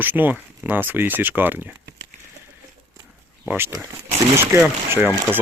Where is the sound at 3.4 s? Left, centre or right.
Right.